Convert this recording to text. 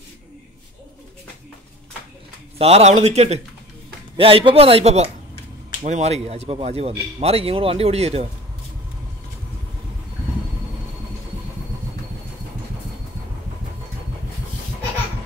Sir അവള് നിക്കട്ടെ. ഏ അയ്യപ്പ അയ്യപ്പ മോനെ മാറി, അജിപ്പ അജി വന്നു മാറി, ഇങ്ങോട്ട് വണ്ടി ഓടിച്ചു കയറ്റോ.